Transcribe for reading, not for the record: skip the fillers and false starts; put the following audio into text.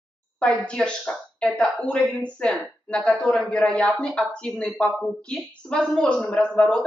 Поддержка – это уровень цен, на котором вероятны активные покупки с возможным разворотом.